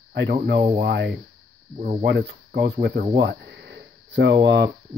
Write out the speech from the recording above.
I don't know why or what it goes with or what. So